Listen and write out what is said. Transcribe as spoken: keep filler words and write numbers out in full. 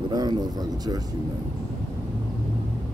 But I don't know if I can trust you, man.